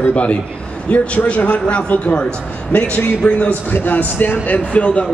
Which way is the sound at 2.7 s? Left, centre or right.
Left.